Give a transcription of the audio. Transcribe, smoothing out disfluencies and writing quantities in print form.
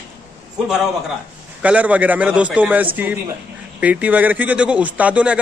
Full भरा हुआ बकरा है, कलर वगैरह मेरे दोस्तों, मैं इसकी पेटी वगैरह, क्योंकि देखो उस्तादों ने अगर।